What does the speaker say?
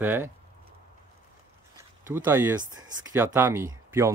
Tutaj jest z kwiatami piąte.